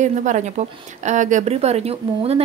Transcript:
എന്ന് പറഞ്ഞപ്പോൾ ഗബ്രി പറഞ്ഞു 3.